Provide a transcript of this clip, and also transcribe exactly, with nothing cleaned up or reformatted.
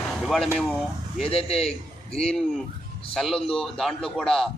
ఇవాళ మేము ఏదైతే గ్రీన్ సెల్ ఉందో దాంట్లో కూడా.